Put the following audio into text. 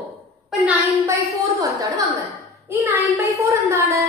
അപ്പൊ 9/4 എന്ന് പറഞ്ഞിട്ടാണ് വന്നത്. ഈ 9/4 എന്താണ്?